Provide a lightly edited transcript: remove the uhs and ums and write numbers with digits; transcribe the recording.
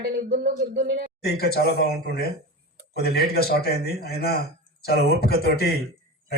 దున్నిన ఇంకా చాలా బాగుంటుండే. కొద్దిగా లేట్గా స్టార్ట్ అయింది, అయినా చాలా ఓపికతోటి.